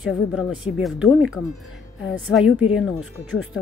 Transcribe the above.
Выбрала себе в домиком свою переноску. Чувствую.